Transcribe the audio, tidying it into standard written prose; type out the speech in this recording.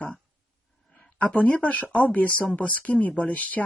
A ponieważ obie są boskimi boleściami,